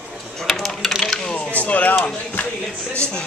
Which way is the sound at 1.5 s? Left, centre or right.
Left.